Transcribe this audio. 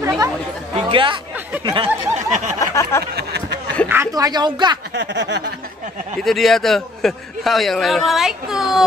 Tiga. Atuh aja ogah. Itu dia tuh. Oh, yang lain. Assalamualaikum.